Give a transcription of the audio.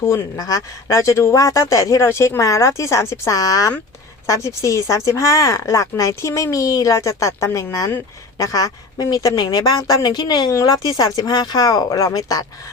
ทุนนะคะ เราจะดูว่าตั้งแต่ที่เราเช็คมารอบที่ 33 34 35 หลักไหนที่ไม่มีเราจะตัดตำแหน่งนั้นนะคะ ไม่มีตำแหน่งไหนบ้างตำแหน่งที่ 1 รอบที่ 35 เข้าเราไม่ตัด